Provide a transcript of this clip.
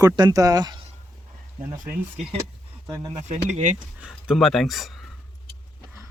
ಕೊಟ್ಟಂಥ ನನ್ನ ಫ್ರೆಂಡ್ಸ್ಗೆ, ನನ್ನ ಫ್ರೆಂಡ್ಗೆ ತುಂಬ thanks.